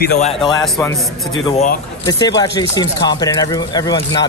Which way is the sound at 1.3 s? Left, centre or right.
Left.